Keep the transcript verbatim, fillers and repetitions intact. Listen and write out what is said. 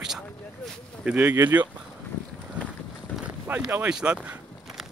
Geliyor geliyor. Lan yavaş lan.